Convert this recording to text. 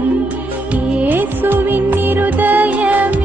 இயேசுவின் இருதயமே.